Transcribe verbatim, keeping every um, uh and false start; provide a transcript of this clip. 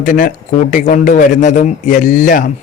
കൂട്ടിക്കൊണ്ടുവരുന്നതും എല്ലാം.